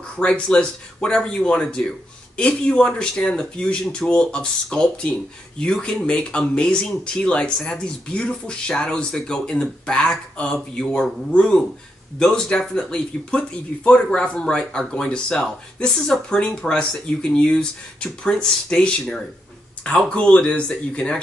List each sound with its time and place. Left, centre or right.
0.2 s speech: centre